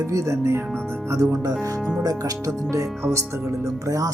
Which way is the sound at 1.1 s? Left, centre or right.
Right.